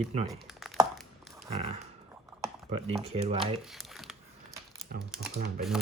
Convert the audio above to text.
นิดหน่อย เปิด slipcase ไว้ เอาฝรั่งไปนู่น